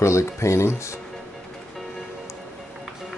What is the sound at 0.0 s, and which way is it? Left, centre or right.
Speech, left.